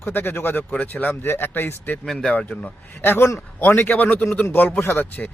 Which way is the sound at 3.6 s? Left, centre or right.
Left.